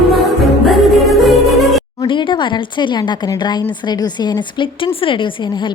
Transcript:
മുടിയുടെ വരൾച്ച ഇല്ലാണ്ടാക്കാൻ, dryness reduce ചെയ്യാൻ, split ends reduce ചെയ്യാൻ ഹെൽപ്പ്.